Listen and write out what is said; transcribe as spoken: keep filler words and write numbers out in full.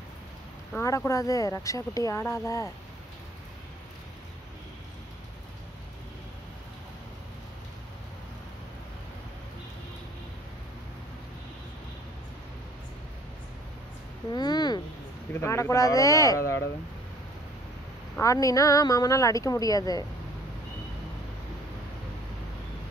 ஆடக்கூடாது ரக்ஷா குட்டி, ஆடாத. ம், ஆடக்கூடாது. ஆடாத ஆடாத. ஆடினா மாமனால் அடிக்க முடியாது.